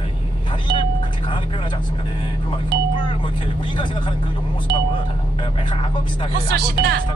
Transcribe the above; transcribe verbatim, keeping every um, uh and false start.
다리를 그렇게 강하게 표현하지 않습니다. 네. 그리고 막 이렇게 뿔, 뭐 이렇게 우리가 생각하는 그 용 모습하고는 약간 악어 비슷하게 악어 헛설 씻다. 비슷하게.